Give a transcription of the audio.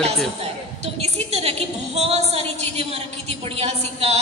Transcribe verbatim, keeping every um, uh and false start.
पास होता है। तो इसी तरह की बहुत सारी चीजें वहां रखी थी, बढ़िया सी।